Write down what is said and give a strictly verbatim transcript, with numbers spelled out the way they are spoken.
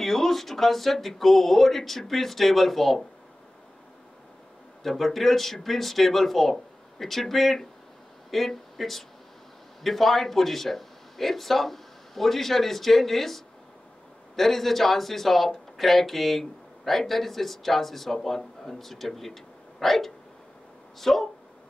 Used to construct the core, it should be in stable form. The material should be in stable form. It should be in its defined position. If some position is changes, there is a chances of cracking, right? There is a chances of un unsuitability, right? So